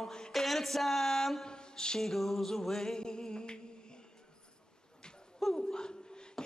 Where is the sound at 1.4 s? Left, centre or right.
Left.